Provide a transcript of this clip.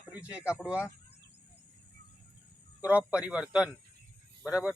વાપર્યું છે એક આપણું આ ક્રોપ પરિવર્તન, બરાબર.